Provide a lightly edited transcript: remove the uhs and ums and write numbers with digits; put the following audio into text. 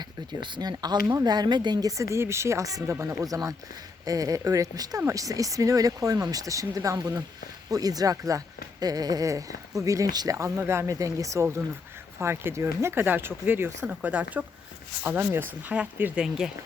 Ödüyorsun. Yani alma verme dengesi diye bir şey aslında bana o zaman öğretmişti ama işte ismini öyle koymamıştı. Şimdi ben bunun bu idrakla, bu bilinçle alma verme dengesi olduğunu fark ediyorum. Ne kadar çok veriyorsan o kadar çok alamıyorsun. Hayat bir denge.